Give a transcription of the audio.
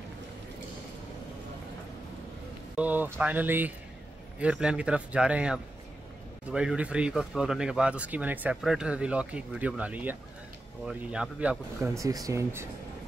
तो finally airplane की तरफ जा रहे हैं अब। Dubai duty free को एक्सप्लोर करने के बाद उसकी मैंने एक सेपरेट व्लॉग की एक वीडियो बना ली है। और ये यहाँ पे भी आपको करेंसी एक्सचेंज।